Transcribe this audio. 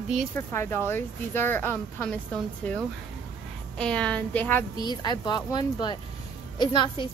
These for $5. These are pumice stone too. And they have these. I bought one, but it's not safe.